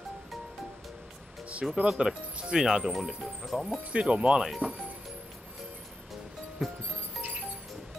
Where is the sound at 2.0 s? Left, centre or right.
Right; by 3.7 s centre.